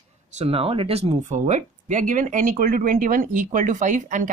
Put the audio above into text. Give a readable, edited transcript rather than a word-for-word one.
So now let us move forward. We are given n equal to 21, e equal to 5 and